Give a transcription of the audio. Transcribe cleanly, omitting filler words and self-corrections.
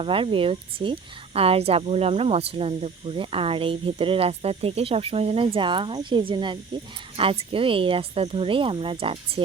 আবার বেরোচ্ছি আর যাবো হলো আমরা মছলন্দপুরে। আর এই ভেতরের রাস্তা থেকে সবসময় যেন যাওয়া হয় সেই জন্য আর কি আজকেও এই রাস্তা ধরেই আমরা যাচ্ছি।